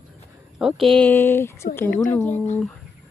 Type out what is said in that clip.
Okey, sekian dulu.